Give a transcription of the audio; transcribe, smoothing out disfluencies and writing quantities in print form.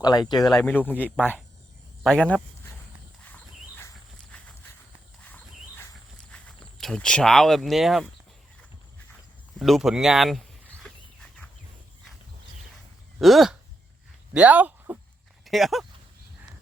อะไรเจออะไรไม่รู้เมื่อกี้ไป ไปกันครับ เช้าๆแบบนี้ครับ ดูผลงาน เออ เดี๋ยว เดี๋ยว